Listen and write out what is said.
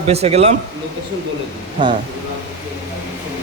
বেঁচে গেলাম। লোকেশন বলে দিন। হ্যাঁ।